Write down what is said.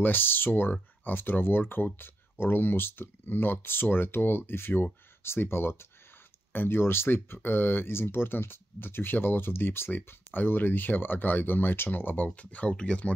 Less sore after a workout, or almost not sore at all if you sleep a lot. And your sleep is important that you have a lot of deep sleep. I already have a guide on my channel about how to get more.